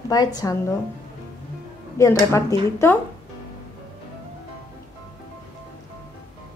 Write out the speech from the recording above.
Va echando bien repartidito.